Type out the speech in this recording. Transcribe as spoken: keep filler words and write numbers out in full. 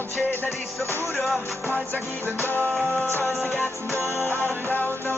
제자리서 울어. 반짝이던 너, 천사 같은 너, 아름다운 너.